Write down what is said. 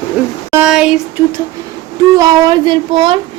Guys, 2 আওয়ার্সের পর।